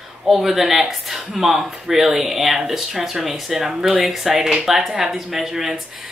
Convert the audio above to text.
over the next month, really, and this transformation. I'm really excited. Glad to have these measurements.